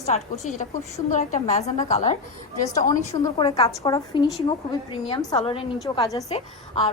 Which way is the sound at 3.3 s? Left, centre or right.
Centre.